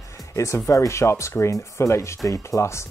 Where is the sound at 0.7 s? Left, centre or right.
Left.